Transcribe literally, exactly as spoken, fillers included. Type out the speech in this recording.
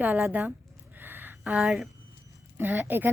আলাদা। আর এখানে।